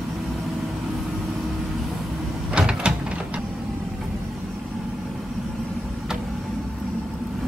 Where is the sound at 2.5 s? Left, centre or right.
Centre.